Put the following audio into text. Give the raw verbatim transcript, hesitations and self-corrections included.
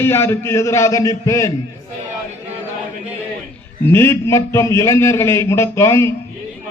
ஆருக்கு எதிராக நிற்பேன். நீட் மற்றும் இளைஞர்களை முடக்கும்.